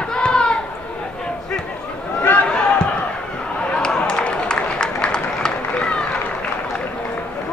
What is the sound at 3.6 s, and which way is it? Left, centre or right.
Run, centre.